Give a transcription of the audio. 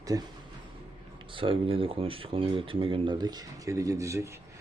Sahibiyle de konuştuk. Onu üretime gönderdik. Geri gidecek.